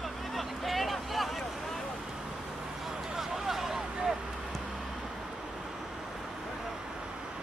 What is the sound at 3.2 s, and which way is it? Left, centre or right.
Vehicle, centre.